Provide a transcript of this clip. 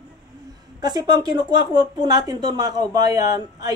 Kasi po ang kinukuha po natin doon, mga kaubayan, ay